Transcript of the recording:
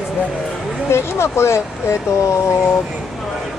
ですね。で、今これ、